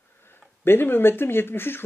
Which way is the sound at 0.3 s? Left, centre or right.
Left.